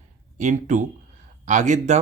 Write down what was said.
Into আগের দাম।